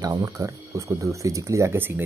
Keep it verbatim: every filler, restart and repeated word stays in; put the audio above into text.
Download कर उसको physically जाके सिग्नेचर।